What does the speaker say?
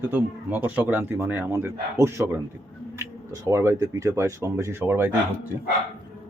তো মকর সংক্রান্তি মানে আমাদের পৌষ সংক্রান্তি, তো সবার বাড়িতে পিঠে পায়েস কম বেশি সবার বাড়িতেই হচ্ছে।